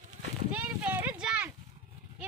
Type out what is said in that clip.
దీని పేరు జాన్.